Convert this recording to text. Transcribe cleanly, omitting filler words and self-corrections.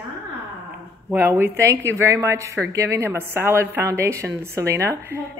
Well, we thank you very much for giving him a solid foundation, Selena. Well,